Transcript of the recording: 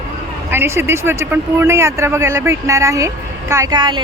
आणि सिद्धेश्वरची पण पूर्ण यात्रा बघायला भेटणार आहे, काय काय आलेलं.